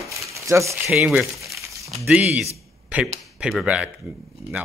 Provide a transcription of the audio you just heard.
Just came with these paper bag. Now.